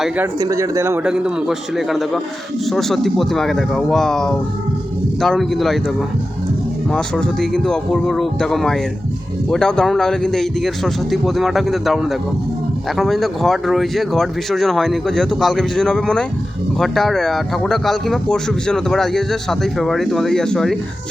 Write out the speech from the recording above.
আগেকার থিমটা যেটা দেখলাম ওটা কিন্তু মুখোশ ছিল। এখানে দেখো সরস্বতী প্রতিমাকে দেখো, ওয়াও দারুণ কিন্তু লাগে। দেখো মা সরস্বতী কিন্তু অপূর্ব রূপ দেখো মায়ের, ওটাও দারুণ লাগলো। কিন্তু এই দিকের সরস্বতী প্রতিমাটাও কিন্তু দারুণ দেখো। এখন পর্যন্ত ঘট রয়েছে, ঘট বিসর্জন হয়নি, যেহেতু কালকে বিসর্জন হবে মনে হয় ঘরটা, আর ঠাকুরটা কাল কিংবা পরশু বিসর্জন হতে পারে। আজকে হচ্ছে 7ই ফেব্রুয়ারি তোমাদের, সরি।